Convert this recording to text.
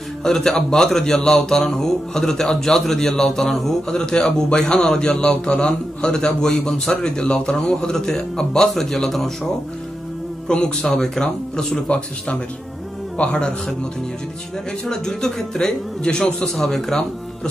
হযরত আব্বাদ রাদিয়াল্লাহু তাআলা আনহু, হযরত আজ্জাদ রাদিয়াল্লাহু তাআলা আনহু, হযরত আবু বাইহানা রাদিয়াল্লাহু তাআলা আনহু, হযরত আবু আইয়ুব আনসারী রাদিয়াল্লাহু তাআলা আনহু, হযরত আব্বাস রাদিয়াল্লাহু তাআলা সহ প্রমুখ সাহাবা একরাম রাসূল পাক ইসলামের পাহারার খেদমতে নিয়োজিত ছিলেন। এছাড়া যুদ্ধক্ষেত্রে যে সমস্ত সাহাবা একরাম।